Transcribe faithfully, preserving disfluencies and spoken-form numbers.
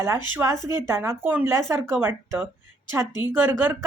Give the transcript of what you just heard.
श्वास घेताना कोंडल्यासारखं वाटतं, छाती गरगर.